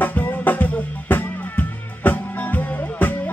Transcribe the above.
(no speech)